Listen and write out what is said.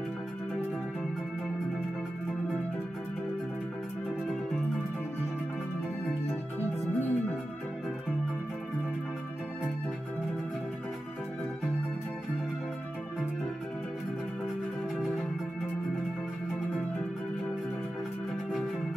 Hey, the cat's mean.